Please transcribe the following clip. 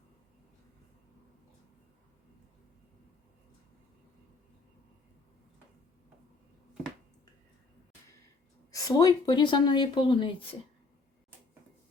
Слой порізаної полуниці.